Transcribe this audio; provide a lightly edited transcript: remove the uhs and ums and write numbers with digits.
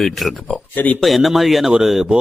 போயிட்டு இருக்கு இப்போ. சரி, இப்ப என்ன மாதிரியான ஒரு